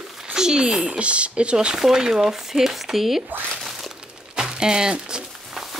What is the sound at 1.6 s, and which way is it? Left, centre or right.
Speech, centre.